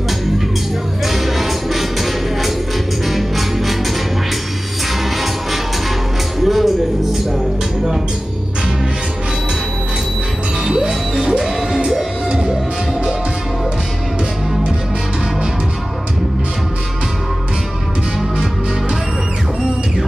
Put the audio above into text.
Unit style, you know.